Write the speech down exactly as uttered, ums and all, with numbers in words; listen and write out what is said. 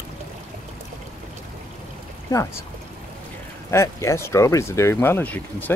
Nice. Uh, yeah, strawberries are doing well, as you can see.